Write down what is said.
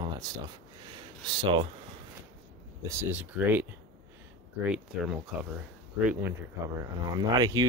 All that stuff. So this is great, great thermal cover, great winter cover. I'm not a huge